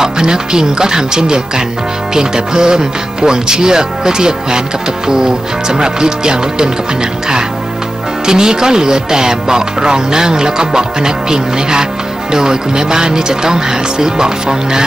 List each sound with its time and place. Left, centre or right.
0.0 s speech: right